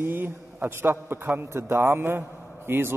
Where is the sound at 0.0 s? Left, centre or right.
Right.